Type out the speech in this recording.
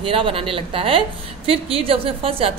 घेरा बनाने लगता है। फिर कीट जब उसमें फंस जाता।